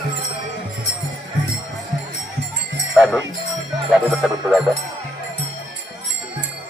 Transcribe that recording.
Hello, गाड़ी।